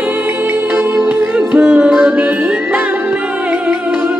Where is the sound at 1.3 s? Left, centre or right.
Centre.